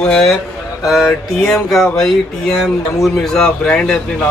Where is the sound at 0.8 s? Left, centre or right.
Centre.